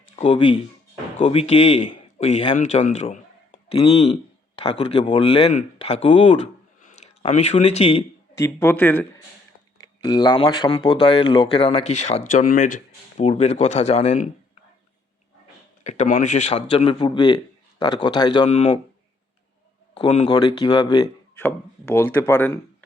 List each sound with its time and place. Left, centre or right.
0.2 s speech: left
6.8 s speech: left
8.4 s speech: centre
15.8 s speech: left
19.9 s speech: left